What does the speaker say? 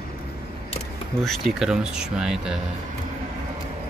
Bu shtikerimiz tushmaydi.